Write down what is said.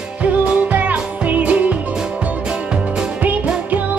To that city, people go.